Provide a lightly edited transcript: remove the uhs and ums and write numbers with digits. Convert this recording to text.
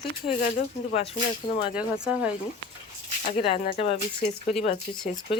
ঠিক হয়ে গেল, কিন্তু বাসন এখনও মাজা ঘষা হয়নি। আগে রান্নাটা ভাবি শেষ করি, বাসন শেষ করি।